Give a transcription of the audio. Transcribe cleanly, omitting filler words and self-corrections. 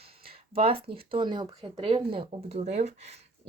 Вас ніхто не обхитрив, не обдурив.